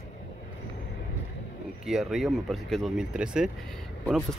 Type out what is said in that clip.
Un Kia Rio, me parece que es 2013. Bueno, pues.